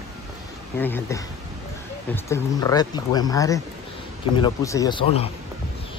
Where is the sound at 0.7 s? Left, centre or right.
Centre.